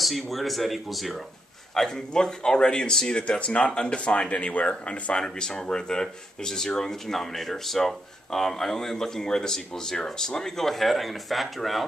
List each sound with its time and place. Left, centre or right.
0.0 s speech: centre
1.8 s speech: centre; by 5.2 s left
5.2 s speech: centre
10.7 s speech: centre